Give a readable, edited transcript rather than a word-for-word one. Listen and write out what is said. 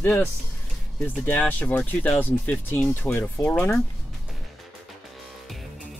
This is the dash of our 2015 Toyota 4Runner.